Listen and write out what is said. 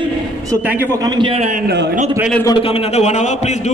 So thank you for coming here, and you know the trailer is going to come in another 1 hour. Please do.